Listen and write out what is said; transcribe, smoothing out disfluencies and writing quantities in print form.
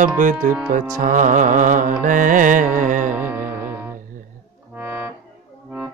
شبد پچھانے۔